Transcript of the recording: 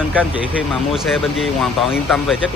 Nên các anh chị khi mà mua xe bên Duy hoàn toàn yên tâm về chất.